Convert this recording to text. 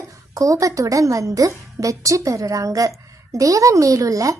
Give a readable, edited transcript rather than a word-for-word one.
கோபத்துடன் வந்து வெற்றி பெறுறாங்க. தேவன் மேலுள்ள